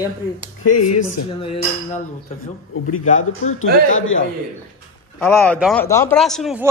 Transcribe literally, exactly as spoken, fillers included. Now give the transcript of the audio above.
Sempre Que isso? Continue na luta, viu? Obrigado por tudo, Ei, tá, Biel? Olha lá, ó, dá um, dá um abraço no vô.